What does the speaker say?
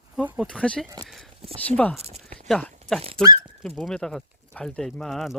어? 어떡하지? 심바, 야, 너 몸에다가 발대, 임마.